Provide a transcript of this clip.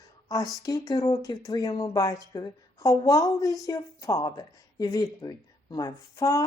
А скільки років твоєму батькові? How old is your father? І відповідь: My father.